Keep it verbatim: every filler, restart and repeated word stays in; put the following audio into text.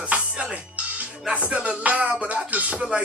Ceiling. Not still alive, but I just feel like.